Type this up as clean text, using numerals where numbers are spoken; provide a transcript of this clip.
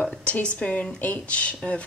A teaspoon each of